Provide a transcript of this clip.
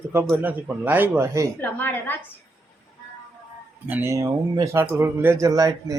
ખબર નથી, પણ લાવ્યા હે. ઉપલા માળે રાખશે. અને ઉમેશ આટલું થોડુંક લેઝર લાઇટ ને.